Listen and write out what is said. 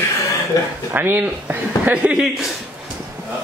I mean.